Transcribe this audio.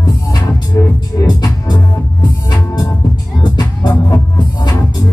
(no speech)